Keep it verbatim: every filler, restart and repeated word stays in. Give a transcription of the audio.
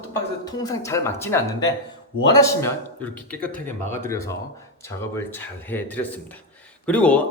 소프트박스 통상 잘 막지는 않는데 원하시면 이렇게 깨끗하게 막아드려서 작업을 잘 해드렸습니다. 그리고.